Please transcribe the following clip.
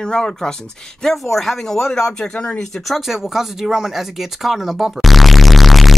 Railroad crossings. Therefore, having a welded object underneath the truck set will cause a derailment as it gets caught in a bumper.